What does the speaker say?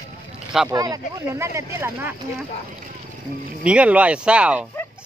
ครับผม อุดหนุนนั่นแหละที่ละเนาะ มีเงิน 120